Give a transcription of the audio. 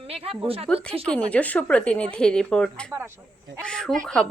বুদবুদ থেকে নিজস্ব প্রতিনিধির রিপোর্ট, সুখবর।